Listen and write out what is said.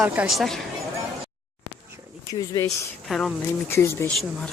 Arkadaşlar. Şöyle 205 perondayım, 205 numara.